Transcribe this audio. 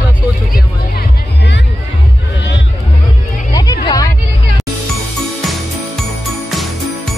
हो चुके हैं हमारे। Let it dry.